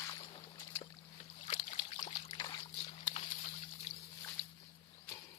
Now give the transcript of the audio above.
(no speech)